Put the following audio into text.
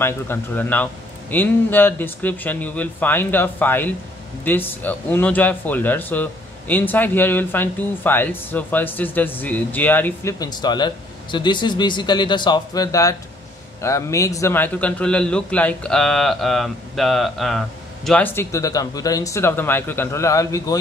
Microcontroller. Now in the description you will find a file, this UnoJoy folder. So inside here you will find two files. So first is the JRE flip installer. So this is basically the software that makes the microcontroller look like the joystick to the computer instead of the microcontroller. I'll be going